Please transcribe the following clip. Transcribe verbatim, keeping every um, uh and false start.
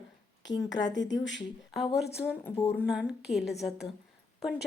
किंक्राती दिवशी आवर्जून बोरन्हाण केलं जातं. पण.